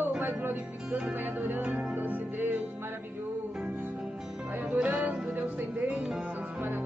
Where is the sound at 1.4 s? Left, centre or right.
Right.